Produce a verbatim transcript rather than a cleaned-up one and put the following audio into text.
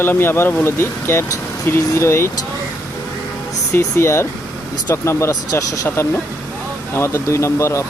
আমি আবারও বলে দিই, Cat three zero eight C C R, stock number আছে চারশো সাতান্ন। আমাদের দুই নম্বর।